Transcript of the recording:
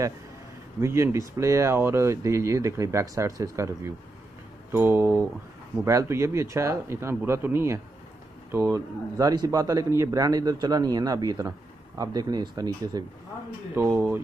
है, vision display है। और ये देख लें बैक साइड से इसका रिव्यू। तो मोबाइल तो ये भी अच्छा है, इतना बुरा तो नहीं है, तो ज़ाहिर सी बात है, लेकिन ये ब्रांड इधर चला नहीं है ना अभी इतना। आप देख लें इसका नीचे से भी। तो।